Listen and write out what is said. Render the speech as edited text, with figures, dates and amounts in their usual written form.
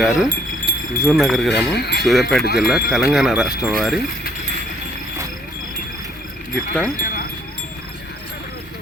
గారు, హుజూర్ నగర్ గ్రామం, సూర్యాపేట జిల్లా, తెలంగాణ రాష్ట్రం వారి గిత్త.